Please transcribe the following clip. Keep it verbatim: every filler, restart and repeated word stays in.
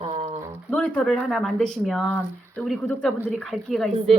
어. 놀이터를 하나 만드시면 또 우리 구독자분들이 갈 기회가 근데 있으면.